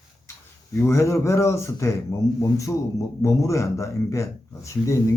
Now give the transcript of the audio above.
You had better stay. 머물어야 한다. In bed. 침대에 있는.